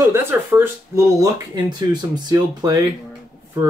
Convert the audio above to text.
So that's our first little look into some sealed play for